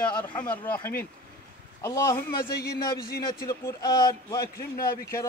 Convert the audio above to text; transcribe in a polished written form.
Erhamer Rahimin. Allahümme zeyyinna bi zinetil Kur'an ve ekrimna bi.